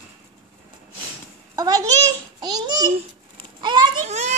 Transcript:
Apa ini? Ini. Ayo.